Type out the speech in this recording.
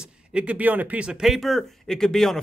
It could be on a piece of paper. It could be on a